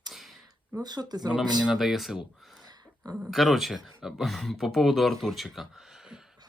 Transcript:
Ну, що ти зробиш? Воно мені надає силу. Ага. Короче, по поводу Артурчика.